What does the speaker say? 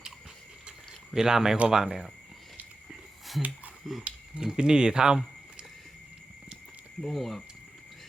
เวลาหมายความว่าไงครับ Infinity Time บ่ฮู้ครับ